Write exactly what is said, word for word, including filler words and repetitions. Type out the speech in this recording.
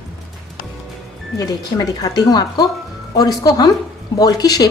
ये देखिए मैं दिखाती हूँ आपको। और इसको हम बॉल की शेप।